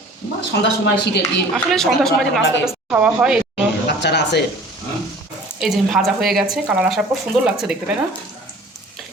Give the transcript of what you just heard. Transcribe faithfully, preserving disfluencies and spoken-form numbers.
বা সন্ধ্যার সময় শীতের দিন। আসলে সন্ধ্যার সময় যে নাস্তা টাস্তা খাওয়া হয়, এই জন্য। বাচ্চারা আছে। এই যে ভাজা হয়ে গেছে, কালার আসার পর সুন্দর লাগছে দেখতে, তাই না?